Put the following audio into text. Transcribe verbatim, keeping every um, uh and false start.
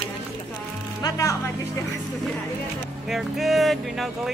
またお待ちしてますので、ありがとう。 We're good. We're now going.